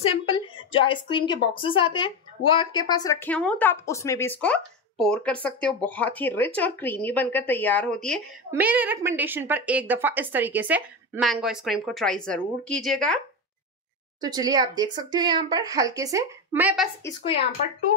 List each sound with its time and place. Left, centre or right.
0.7 s a woman's voice: centre
14.2 s speech: centre
17.0 s speech: centre